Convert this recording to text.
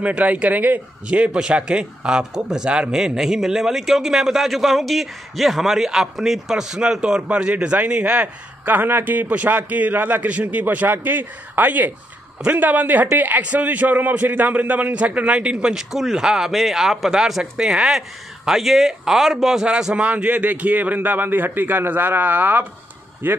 में ट्राई करेंगे। ये पोशाकें आपको बाजार में नहीं मिलने वाली, क्योंकि मैं बता चुका हूं कि ये हमारी अपनी पर्सनल तौर पर ये डिज़ाइनिंग है, कहना की पोशाक की, राधा कृष्ण की पोशाक की। आइए वृंदावन दी हट्टी exclusive showroom of Shri Dham Vrindavan sector 19 Panchkula में आप पधार सकते हैं। आइए और बहुत सारा सामान, ये देखिए वृंदावन दी हट्टी का नज़ारा आप ये।